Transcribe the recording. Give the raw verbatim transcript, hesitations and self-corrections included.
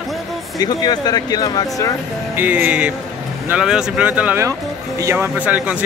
Dijo que iba a estar aquí en la Maxtor y no la veo, simplemente no la veo. Y ya va a empezar el concierto.